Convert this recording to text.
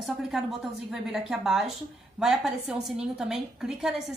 É só clicar no botãozinho vermelho aqui abaixo, vai aparecer um sininho também, clica nesse